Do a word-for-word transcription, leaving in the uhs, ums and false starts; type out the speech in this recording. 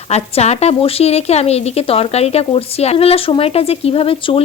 আর চাটা বসিয়ে রেখে আমি এদিকে তরকারিটা করছি। সকালবেলার সময়টা যে কিভাবে চলে।